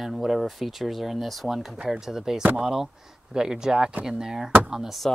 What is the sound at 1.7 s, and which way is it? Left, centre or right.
Speech, right.